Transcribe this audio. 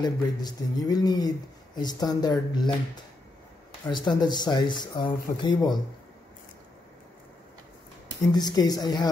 Calibrate this thing, you will need a standard length or standard size of a cable. In this case, I have